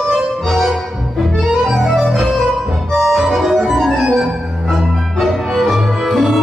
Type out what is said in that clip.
(no speech)